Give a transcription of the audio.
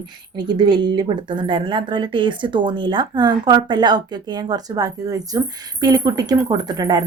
എനിക്കിത് വലിയ പിടുത്തൊന്നുണ്ടായിരുന്നില്ല, അത്ര വലിയ ടേസ്റ്റ് തോന്നിയില്ല. കുഴപ്പമില്ല, ഓക്കെ ഓക്കെ. ഞാൻ കുറച്ച് ബാക്കി വെച്ചും പീലിക്കുട്ടിക്കും കൊടുത്തിട്ടുണ്ടായിരുന്നു.